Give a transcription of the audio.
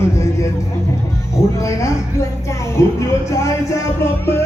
ใจเย็นคุณอะไรนะ ยวนใจ คุณยวนใจจะปรบมือ